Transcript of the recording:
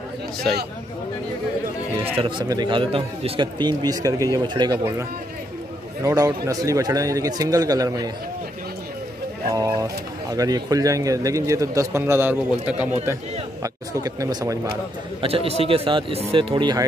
सही। ये इस तरफ से मैं दिखा देता हूँ, जिसका 3.20 करके ये बछड़े का बोलना है। नो डाउट नस्ली बछड़े हैं, लेकिन सिंगल कलर में ये। और अगर ये खुल जाएंगे, लेकिन ये तो 10-15 हज़ार वो बोलते हैं कम होते हैं, बाकी इसको कितने में समझ में आ रहा है। अच्छा, इसी के साथ इससे थोड़ी हाइट।